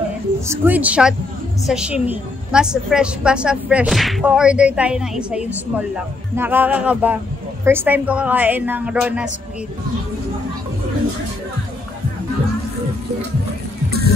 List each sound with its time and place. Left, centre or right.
0.5 s a woman's voice: centre